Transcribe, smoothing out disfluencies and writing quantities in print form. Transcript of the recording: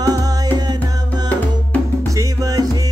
नमः। शिव।